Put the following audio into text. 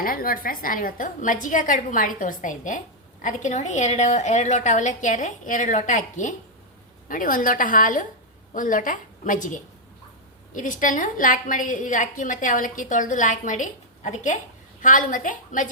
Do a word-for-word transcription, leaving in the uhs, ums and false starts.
ನೋಡಿ ಫ್ರೆಂಡ್ಸ್, ನಾನಿವತ್ತು ಮಜ್ಜಿಗೆ ಕಡುಬು ಮಾಡಿ ತೋರಿಸ್ತಾ ಇದ್ದೆ. ಅದಕ್ಕೆ ನೋಡಿ, ಎರಡು ಎರಡು ಲೋಟ ಅವಲಕ್ಕಿ ಆದರೆ ಎರಡು ಲೋಟ ಅಕ್ಕಿ. ನೋಡಿ, ಒಂದು ಲೋಟ ಹಾಲು, ಒಂದು ಲೋಟ ಮಜ್ಜಿಗೆ. ಇದಿಷ್ಟನ್ನು ಲಾಕ್ ಮಾಡಿ, ಈಗ ಅಕ್ಕಿ ಮತ್ತು ಅವಲಕ್ಕಿ ತೊಳೆದು ಲಾಕ್ ಮಾಡಿ ಅದಕ್ಕೆ ಹಾಲು ಮತ್ತು ಮಜ್ಜಿಗೆ.